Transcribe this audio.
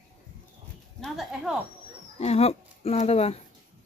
ᱱᱚᱣᱟ ᱫᱚ ᱮᱦᱚᱵ᱾ ᱮᱦᱚᱵ, ᱱᱚᱣᱟ ᱫᱚ ᱵᱟᱝ᱾